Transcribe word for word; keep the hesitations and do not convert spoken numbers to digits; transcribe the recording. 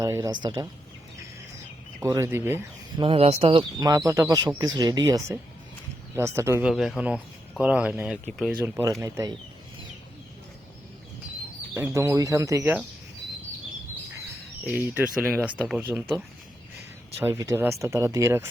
এই রাস্তাটা করে দিবে। মানে রাস্তা মাপা টাপা সব কিছু রেডি আছে, রাস্তাটা ওইভাবে এখনও করা হয় নাই আর কি, প্রয়োজন পড়ে নাই। তাই একদম ওইখান থেকে এই ইটের সোলিং রাস্তা পর্যন্ত ছয় ফিটের রাস্তা তারা দিয়ে রাখছে।